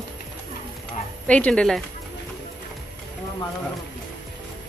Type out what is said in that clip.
Wait ഉണ്ടല്ലേ?